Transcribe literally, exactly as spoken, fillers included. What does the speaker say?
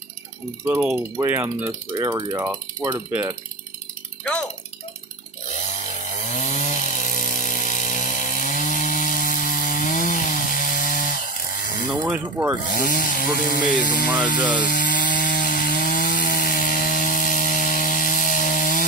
We whittled away on this area quite a bit. Go! And the way it works, it's pretty amazing what it does.